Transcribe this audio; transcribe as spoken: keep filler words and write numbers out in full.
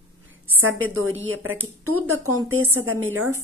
Sabedoria para que tudo aconteça da melhor